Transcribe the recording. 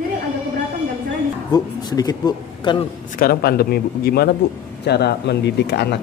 Agak keberatan nggak misalnya? Bu, sedikit Bu, kan sekarang pandemi Bu, gimana Bu cara mendidik anak?